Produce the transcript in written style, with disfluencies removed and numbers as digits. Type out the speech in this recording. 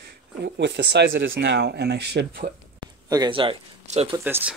With the size it is now, and I should put... Okay, sorry. So I put this.